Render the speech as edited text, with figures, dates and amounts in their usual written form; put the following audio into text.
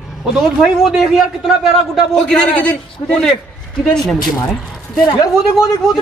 ओ दोस्त भाई वो देख यार कितना प्यारा गुड्डा वो किधर किधर वो देख किधर इसने मुझे मारा किधर यार, वो देख वो देख वो।